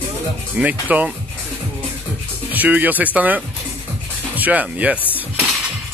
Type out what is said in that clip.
19. 20 och sista nu. 21, yes.